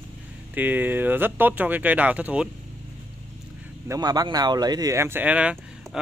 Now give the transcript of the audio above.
Thì rất tốt cho cái cây đào thất thốn. Nếu mà bác nào lấy thì em sẽ